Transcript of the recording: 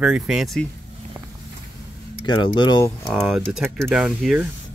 Very fancy. Got a little detector down here.